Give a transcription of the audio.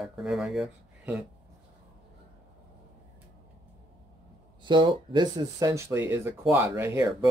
Acronym, I guess. So this essentially is a quad right here.